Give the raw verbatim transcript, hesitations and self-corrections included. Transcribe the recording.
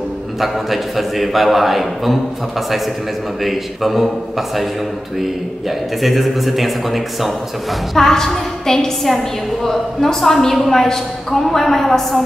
Não tá com vontade de fazer, vai lá e vamos passar isso aqui mais uma vez, vamos passar junto e, e aí, ter certeza que você tem essa conexão com seu partner. Partner tem que ser amigo, não só amigo, mas como é uma relação.